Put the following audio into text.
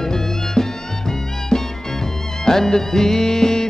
And the thief.